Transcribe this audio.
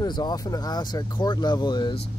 Is often asked at court level is,